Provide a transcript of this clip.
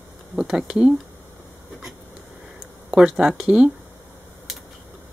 Vou botar aqui. Cortar aqui.